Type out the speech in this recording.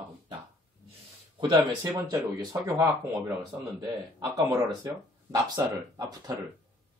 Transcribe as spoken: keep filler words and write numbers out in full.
있다. 그 다음에 세 번째로 이게 석유화학공업이라고 썼는데 아까 뭐라 그랬어요? 납사를, 나프타를.